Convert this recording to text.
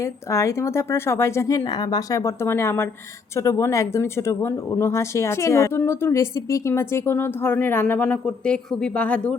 আর ইতিমধ্যে আপনারা সবাই জানেন, বাসায় বর্তমানে আমার ছোট বোন, একদমই ছোট বোন নোহা, সে আছে। নতুন নতুন রেসিপি কিংবা যে কোনো ধরনের রান্নাবান্না করতে খুবই বাহাদুর।